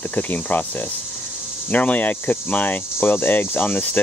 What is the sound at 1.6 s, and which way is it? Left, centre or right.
Speech, left.